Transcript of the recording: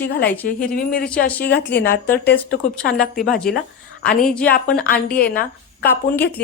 घालायची. हिरवी मिरची अशी घातली ना तर टेस्ट खूप छान लागते भाजीला. आणि जी आपण अंडी आहे ना कापून घेतली.